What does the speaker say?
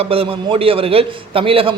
பிரதமர் மோடி அவர்கள் தமிழகம்.